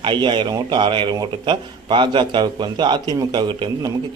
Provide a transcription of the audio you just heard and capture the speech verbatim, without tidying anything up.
ஐயாயிரம் ஓட்டு ஆறாயிரம் ஓட்டு தான் பாஜகவுக்கு வந்து அதிமுகவுக்கிட்ட இருந்து நமக்கு.